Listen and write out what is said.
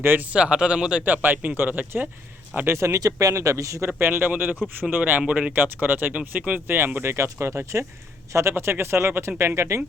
ড্রেসের হাতার মধ্যে একটা পাইপিং করা থাকছে। আর ড্রেসের নিচে প্যানেলটা, বিশেষ করে প্যানেলটার মধ্যে খুব সুন্দর করে এমব্রয়ডারি কাজ করা আছে, একদম সিকোয়েন্স দিয়ে এমব্রয়ডারি কাজ করা থাকছে। সাথে পাচ্ছেন একটা সালোয়ার, পাচ্ছেন প্যান কাটিং।